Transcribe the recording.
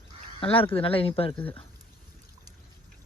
நல்லா இருக்குது, நல்லா இனிப்பாக இருக்குது.